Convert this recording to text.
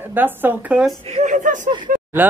That's so cursed. Hello.